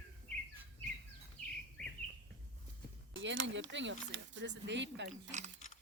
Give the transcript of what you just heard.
얘는 엽병이 없어요. 그래서 네잎갈퀴.